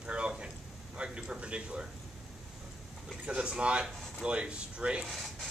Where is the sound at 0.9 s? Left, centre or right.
Right.